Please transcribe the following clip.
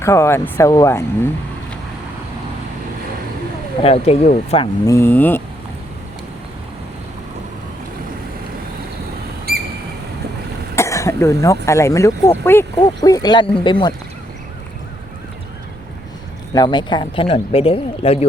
ครสวรรค์ เราจะอยู่ฝั่งนี้ ดูนกอะไรไม่รู้กุ๊กวิกกุ๊กวิกลั่นไปหมด เราไม่ข้ามถนนไปเด้อเราอยู่